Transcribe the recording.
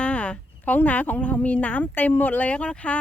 ท้องนาของเรามีน้ำเต็มหมดเลยนะคะ